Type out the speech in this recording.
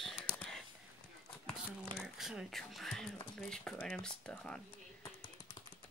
It's gonna work, so I'm just put random stuff on.